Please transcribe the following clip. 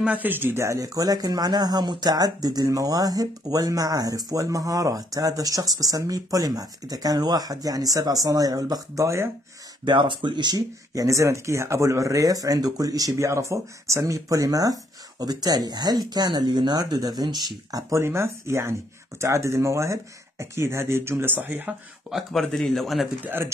Polymath جديدة عليك، ولكن معناها متعدد المواهب والمعارف والمهارات. هذا الشخص بسميه polymath. إذا كان الواحد يعني سبع صنايع والبخت ضايع، بيعرف كل إشي، يعني زي ما تحكيها أبو العريف عنده كل إشي بيعرفه، سميه polymath. وبالتالي هل كان ليوناردو دافنشي polymath، يعني متعدد المواهب؟ أكيد هذه الجملة صحيحة. وأكبر دليل لو أنا بدي أرجع.